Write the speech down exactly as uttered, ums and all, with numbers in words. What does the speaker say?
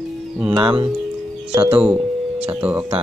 enam satu, satu oktav.